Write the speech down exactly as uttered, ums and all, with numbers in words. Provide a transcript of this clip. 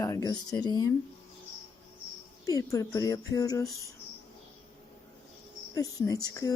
Göstereyim. Bir pırpır yapıyoruz. Üstüne çıkıyoruz.